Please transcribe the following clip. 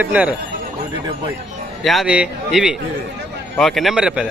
చెప్పినారు? 1.70. యావి ఇవి? Okay, number చెప్పేది.